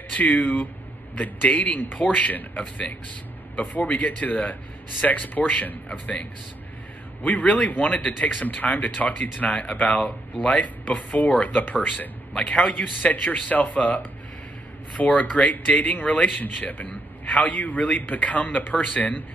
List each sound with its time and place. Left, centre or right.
0.1 s a man's voice: left
7.2 s a man's voice: left
12.4 s a man's voice: left